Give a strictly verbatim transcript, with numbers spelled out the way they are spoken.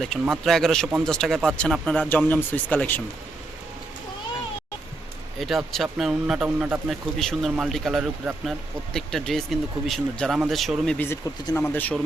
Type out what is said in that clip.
Collection মাত্র এগারোশো পঞ্চাশ টাকায় পাচ্ছেন আপনারা জমজম সুইস কালেকশন। এটা হচ্ছে আপনার উন্নাটা। উন্নাটা আপনার খুবই সুন্দর মাল্টি কালারের উপরে। আপনার প্রত্যেকটা ড্রেস কিন্তু খুবই সুন্দর। যারা আমাদের শোরুমে ভিজিট করতে চান, আমাদের শোরুমে।